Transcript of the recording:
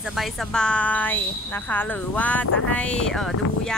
สบายๆนะคะ หรือว่าจะให้ดูยา